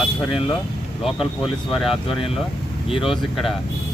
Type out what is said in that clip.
ఆధ్వర్యంలో, local police వారి ఆధ్వర్యంలో ఈరోజు ఇక్కడ